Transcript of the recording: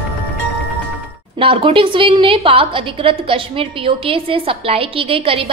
narcotics wing ने पाक अधिकृत कश्मीर पीओके से सप्लाई की गई करीबन